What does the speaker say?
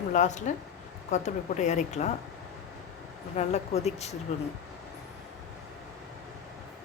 லாஸ்ட்டில் கொத்தமல்லி போட்டு இறக்கலாம். நல்லா கொதிச்சிருப்பாங்க.